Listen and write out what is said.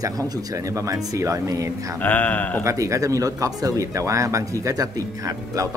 จากห้องฉุกเฉินเนี่ยประมาณ 400 เมตรครับ ปกติก็จะมีรถกอล์ฟ service แต่ว่าบางทีก็จะติดขัดเรา